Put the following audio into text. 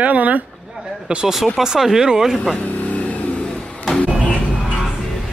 Ela, né? Eu só sou o passageiro hoje, pai.